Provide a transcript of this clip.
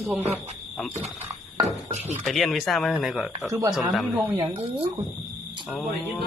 ทงครับ เอาไปเรียนวีซ่ามาทางไหนก่อน คือบ่ถาม ส้มตำ พี่ทงอย่างอู้ โอ้